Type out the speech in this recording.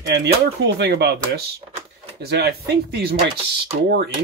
And the other cool thing about this is that I think these might store in